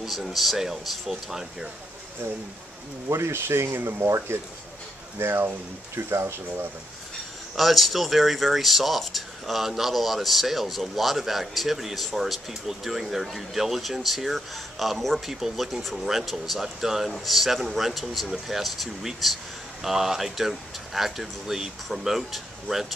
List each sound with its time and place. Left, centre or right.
0.0 s speech: centre
3.1 s speech: right
7.5 s speech: centre